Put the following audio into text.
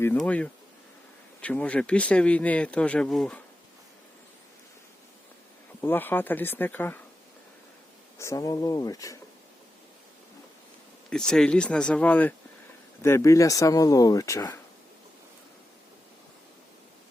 Війною, чи може після війни теж був. Була хата лісника Самолович. І цей ліс називали де біля Самоловича.